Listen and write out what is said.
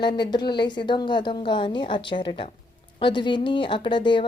నిద్రలో లేచి దొంగ దొంగ అని అరిచారట. అది విని అక్కడ.